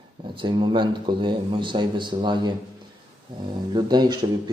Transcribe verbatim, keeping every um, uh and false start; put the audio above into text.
Цей момент, коли Мойсей висилає людей, щоб